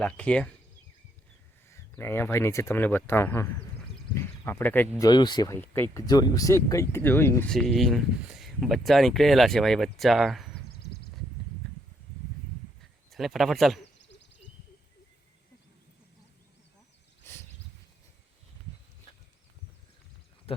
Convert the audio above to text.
રાખીએ. ને અહીંયા ભાઈ નીચે તમને બતાવું. હા, આપણે કંઈક જોયું છે ભાઈ, કંઈક જોયું છે, કંઈક જોયું છે. બચ્ચા નીકળેલા છે ભાઈ, બચ્ચા. ચાલે ફટાફટ ચાલ. તો.